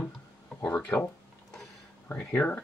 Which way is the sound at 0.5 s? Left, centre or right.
Left.